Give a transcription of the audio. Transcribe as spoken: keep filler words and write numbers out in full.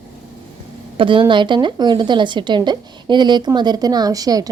അപ്പോൾ ഇത് നന്നായിട്ട് തന്നെ വീണ്ടും തിളച്ചിട്ടുണ്ട്. ഇതിലേക്ക് മധുരത്തിന് ആവശ്യമായിട്ടുള്ള